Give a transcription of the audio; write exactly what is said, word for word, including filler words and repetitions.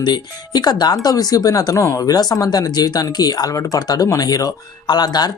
ఇక దాంతో విసిగిపోయిన అతను విలాసవంతమైన జీవితానికి అలవాటు పడతాడు మన హీరో. అలా దారి.